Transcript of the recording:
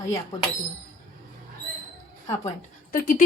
या पद्धतीने हा पॉईंट. तर किती?